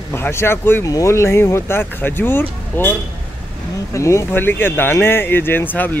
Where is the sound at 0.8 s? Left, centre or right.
Left.